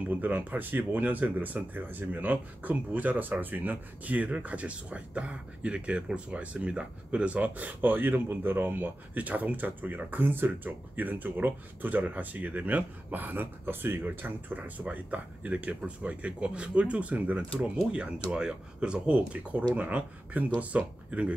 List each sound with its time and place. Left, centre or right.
0.1 s speech: right
17.9 s speech: centre